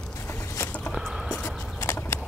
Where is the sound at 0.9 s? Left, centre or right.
Centre.